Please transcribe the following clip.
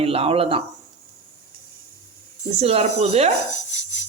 அவ்வளோதான். விசில் வரப்போகுது.